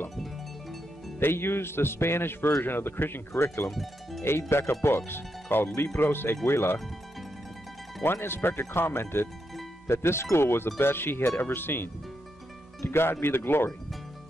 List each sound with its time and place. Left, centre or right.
1.2 s speech: left
3.7 s speech: centre
4.2 s speech: left
8.0 s speech: left